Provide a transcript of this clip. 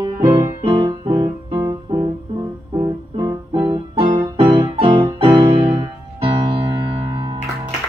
(no speech)